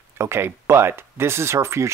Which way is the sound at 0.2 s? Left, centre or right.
Right.